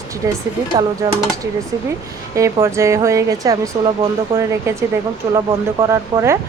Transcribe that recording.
Recipe, কালোজাম মিষ্টি recipe এই পর্যায়ে হয়ে গেছে। আমি চুলা বন্ধ করে রেখেছি। দেখুন, চুলা বন্ধ করার পরে।